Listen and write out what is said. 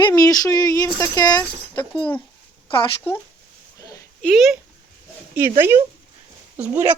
Вимішую їм таку кашку і даю з буряком.